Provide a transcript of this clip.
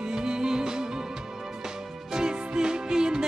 Чисті і.